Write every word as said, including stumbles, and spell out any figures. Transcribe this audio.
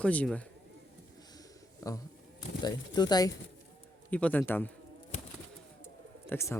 Wchodzimy. O, tutaj, tutaj i potem tam. Tak samo.